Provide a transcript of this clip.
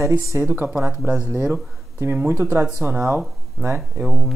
Série C do Campeonato Brasileiro, time muito tradicional, né? Eu